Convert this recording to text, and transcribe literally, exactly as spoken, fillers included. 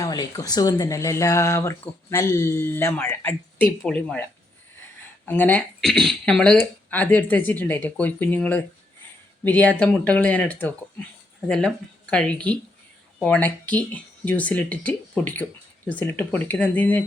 അസ്സലാമു അലൈക്കും. സുഖം തന്നെയല്ലേ എല്ലാവർക്കും? നല്ല മഴ, അടിപൊളി മഴ. അങ്ങനെ നമ്മൾ ആദ്യം എടുത്ത് വെച്ചിട്ടുണ്ടായിട്ട് കോഴിക്കുഞ്ഞുങ്ങൾ വിരിയാത്ത മുട്ടകൾ ഞാൻ എടുത്ത് വെക്കും. അതെല്ലാം കഴുകി ഉണക്കി ജ്യൂസിലിട്ടിട്ട് പൊടിക്കും. ജ്യൂസിലിട്ട് പൊടിക്കുന്നത് എന്തിനെന്ന്.